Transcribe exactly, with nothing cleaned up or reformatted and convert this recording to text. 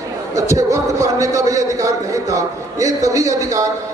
अच्छे वस्त्र पहनने का भी अधिकार नहीं था। ये सभी अधिकार।